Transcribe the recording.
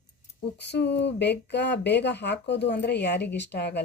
ಉಕ್ಸು ಬೇಗ ಬೇಗ ಹಾಕೋದು ಅಂದರೆ ಯಾರಿಗಿಷ್ಟ ಆಗಲ್ಲ.